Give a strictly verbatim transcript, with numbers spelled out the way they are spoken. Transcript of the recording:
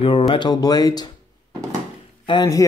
Your metal blade, and here.